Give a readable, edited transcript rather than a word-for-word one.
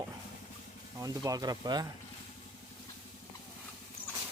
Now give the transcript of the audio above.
நான் வந்து பார்க்குறப்ப.